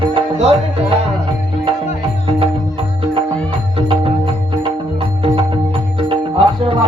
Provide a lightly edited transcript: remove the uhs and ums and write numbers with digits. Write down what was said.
2 मिनिटं, हा. अक्षय.